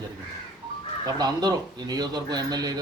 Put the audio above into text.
జరిగింది. కాబట్టి అందరూ ఈ నియోజకవర్గం ఎమ్మెల్యే.